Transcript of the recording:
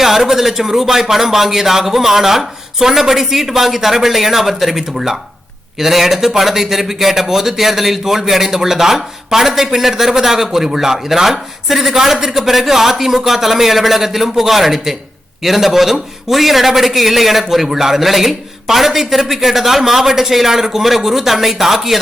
60 லட்சம் ரூபாய் பணம் வாங்கியதாகவும், ஆனால் சொன்னபடி சீட் வாங்கி தரவில்லை என அவர் தெரிவித்துள்ளார். இதனையடுத்து பணத்தை திருப்பி கேட்டபோது தேர்தலில் தோல்வி அடைந்துள்ளதால் பணத்தை பின்னர் தருவதாக கூறியுள்ளார். இதனால் சிறிது காலத்திற்கு பிறகு அதிமுக தலைமை அலுவலகத்திலும் புகார் அளித்தேன். இருந்தபோதும் உரிய நடவடிக்கை இல்லை என கூறியுள்ளார். இந்த நிலையில் பணத்தை திருப்பி கேட்டதால் மாவட்ட செயலாளர் குமரகுரு தன்னை தாக்கியதாகவும்